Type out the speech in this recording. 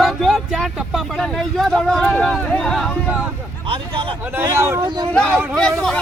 જો ચાર ટપ્પા પડે. નહીં જો દડો. નહીં.